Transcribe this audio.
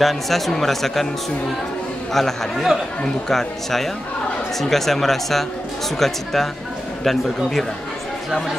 Dan saya sungguh merasakan sungguh Allah hadir membuka hati saya, sehingga saya merasa sukacita dan bergembira. Selama di